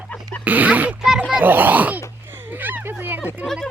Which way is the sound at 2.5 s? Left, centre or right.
Right.